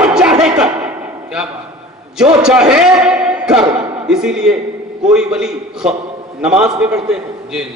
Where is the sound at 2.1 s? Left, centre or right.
Centre.